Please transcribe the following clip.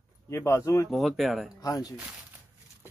ये बाजू है। बहुत प्यारा है। हाँ जी।